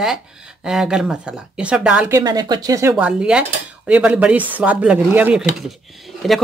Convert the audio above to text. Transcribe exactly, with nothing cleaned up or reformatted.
है गरम मसाला, ये सब डाल के मैंने इसको अच्छे से उबाल लिया है और ये बड़ी बड़ी स्वाद लग रही है अभी ये खिचड़ी। ये देखो।